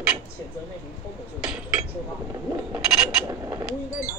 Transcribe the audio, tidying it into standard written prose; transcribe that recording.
谴责那名脱口秀演员，说他无理没有教养，不应该拿。